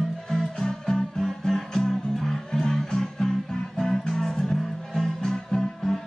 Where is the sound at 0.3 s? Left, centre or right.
Centre.